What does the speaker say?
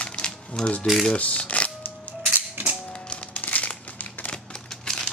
Let's do this.